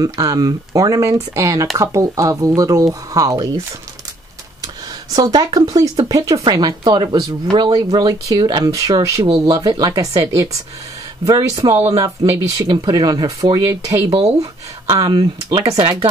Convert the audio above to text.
Ornaments and a couple of little hollies. So that completes the picture frame. I thought it was really, really cute. I'm sure she will love it. Like I said, it's very small enough. Maybe she can put it on her foyer table. Like I said, I